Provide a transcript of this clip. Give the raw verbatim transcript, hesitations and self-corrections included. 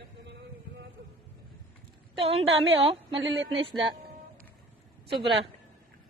Ito, ang dami oh. Maliliit na isda. Sobra.